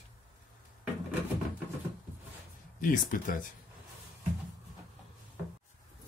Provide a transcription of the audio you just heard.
И испытать.